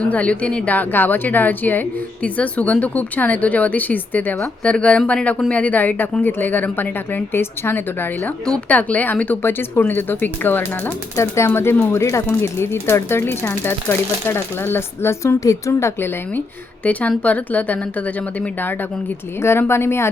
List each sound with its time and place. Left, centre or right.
0.0 s speech: left
8.7 s speech: left
9.4 s speech: left
11.2 s speech: left
15.4 s a woman's voice: left
16.0 s speech: left
16.8 s speech: left
19.4 s speech: left